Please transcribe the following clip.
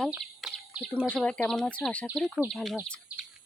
তো তোমরা সবাই কেমন আছো? আশা করি খুব ভালো আছো।